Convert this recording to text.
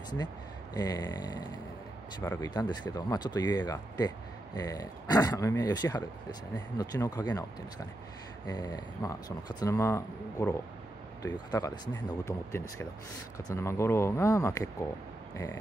ですね、しばらくいたんですけど、まあ、ちょっとゆえがあって、雨宮義晴ですよね、後の景直っていうんですかね、まあ、その勝沼五郎という方がですね、信友っていうんですけど、勝沼五郎がまあ結構、